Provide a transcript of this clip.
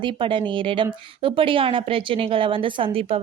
அவதிப்பட நேரிடும். இப்படியான பிரச்சனைகளை வந்து சந்திப்ப.